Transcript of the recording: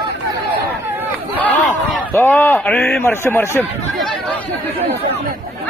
To, are, marshim, marshim.